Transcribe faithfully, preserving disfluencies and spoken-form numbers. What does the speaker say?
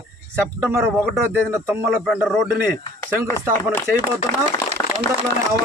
September ఒకటో తేదీన తుమ్మలపెంట రోడ్డుని శంకుస్థాపన చేయబోతున్నాం. తొందరలోనే.